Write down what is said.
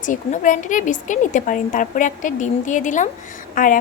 যে কোনো ব্র্যান্ডের বিস্কিট নিতে পারেন। তারপরে একটা ডিম দিয়ে দিলাম। আর